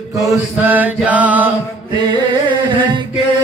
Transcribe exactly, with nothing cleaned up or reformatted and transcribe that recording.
को सजाते हैं।